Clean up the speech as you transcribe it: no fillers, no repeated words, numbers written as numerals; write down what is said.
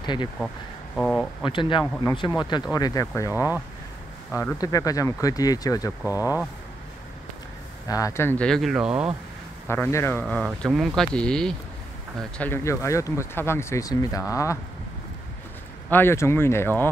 있고, 온천장 농심 호텔도 오래됐고요. 롯데백화점 그 뒤에 지어졌고, 저는 이제 여길로 바로 내려 정문까지 촬영, 여기도 뭐 타방이 써 있습니다. 여 정문이네요.